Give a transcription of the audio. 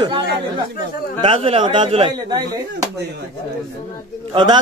दाजुलाई। दाजुलाई।